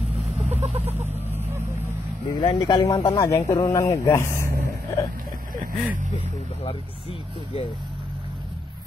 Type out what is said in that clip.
Dibilang di Kalimantan aja yang turunan ngegas. Udah lari ke situ dia.